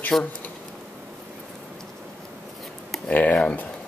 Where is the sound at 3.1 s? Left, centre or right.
Left.